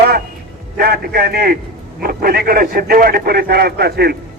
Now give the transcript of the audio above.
त्या ठिकाणी मग पलीकडे सिद्धेवाडी परिसरात असेल.